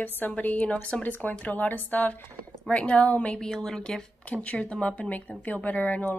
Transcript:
Somebody, you know, if somebody's going through a lot of stuff right now, maybe a little gift can cheer them up and make them feel better. I know.